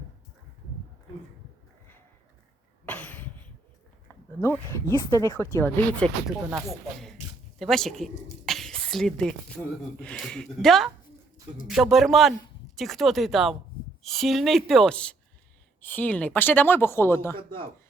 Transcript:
Ну, їсти не хотіла. Дивіться, які тут у нас. Ти бачиш, які сліди. Да? Доберман, чи хто ти там? Сильний пес. Сильний. Пошли домой, бо холодно. Волкодав.